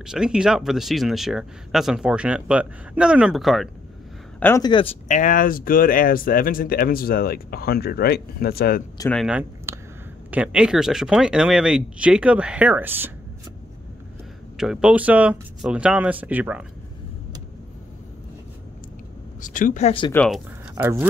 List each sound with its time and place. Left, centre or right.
0.0 s speech: centre
4.4 s speech: centre
5.0 s speech: left
9.1 s speech: centre
14.6 s speech: centre
19.4 s speech: left
20.1 s speech: centre
20.7 s speech: centre